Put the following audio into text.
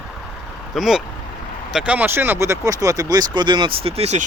Тому така машина буде коштувати близько 11 тисяч.